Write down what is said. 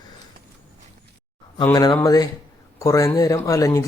അങ്ങനെ നമ്മതേ കുറേ നേരം അലഞ്ഞു.